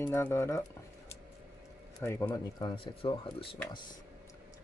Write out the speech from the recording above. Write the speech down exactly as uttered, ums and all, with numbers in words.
ながら最後のに関節を外します。